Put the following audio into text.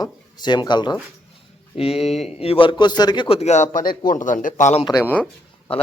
Same colour. ఈ work వచ్చేసరికి కొద్దిగా పని ఎక్కువ ఉంటుందండి పాలం ఫ్రేము.